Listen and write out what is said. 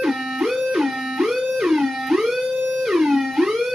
(no speech)